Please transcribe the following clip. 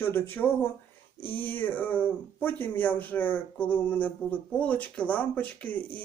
До чого. І потім я вже, коли у мене були полочки, лампочки, і